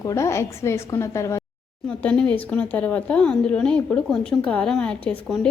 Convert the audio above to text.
కూడా ఎగ్స్ వేసుకున్న తర్వాత మొత్తాన్ని వేసుకున్న తర్వాత అందులోనే ఇప్పుడు కొంచెం కారం యాడ్ చేసుకోండి.